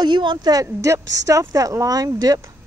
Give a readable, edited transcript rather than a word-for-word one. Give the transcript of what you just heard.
You want that dip stuff, that lime dip?